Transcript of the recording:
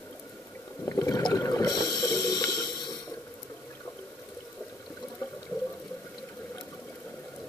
(no speech)